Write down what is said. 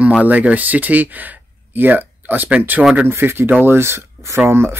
My Lego City. Yeah, I spent $250 from